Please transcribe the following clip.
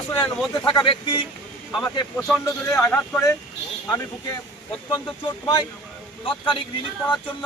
মধ্যে থাকা ব্যক্তি আমাকে প্রচন্ড জোরে আঘাত করে, আমি বুকে অত্যন্ত চোট পাই। তৎক্ষণিক রিলিফ করার জন্য।